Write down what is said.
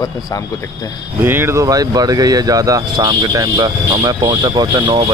शाम को देखते हैं। भीड़ तो भाई बढ़ गई है ज़्यादा शाम के टाइम पर। हमें पहुँचते पहुँचते 9 बजे।